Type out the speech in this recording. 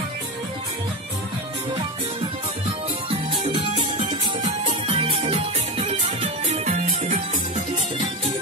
(no speech)